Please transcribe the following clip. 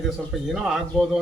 ಸ್ವಲ್ಪ ಏನೋ ಆಗ್ಬೋದು.